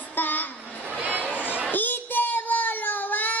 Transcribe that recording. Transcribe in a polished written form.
Ite bolo.